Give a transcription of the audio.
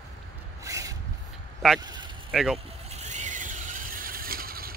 Back. There you go.